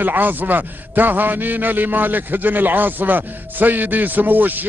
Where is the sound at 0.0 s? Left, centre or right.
Right.